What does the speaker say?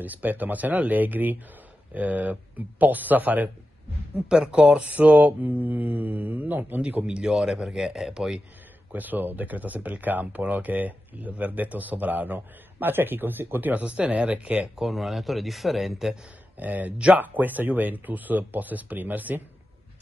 Rispetto a Massimiliano Allegri possa fare un percorso, non dico migliore, perché poi questo decreta sempre il campo, no? Che è il verdetto sovrano, ma c'è chi continua a sostenere che con un allenatore differente già questa Juventus possa esprimersi.